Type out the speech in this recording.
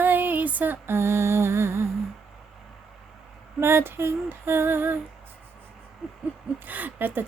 สะอาด มาถึงเธอ แล้วแต่